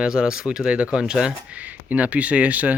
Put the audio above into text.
Ja zaraz swój tutaj dokończę i napiszę jeszcze.